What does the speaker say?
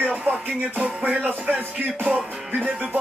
Jag fucking ett hopp på hela svensk hiphop. Vi lever.